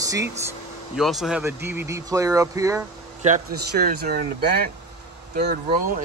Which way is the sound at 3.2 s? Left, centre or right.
Right.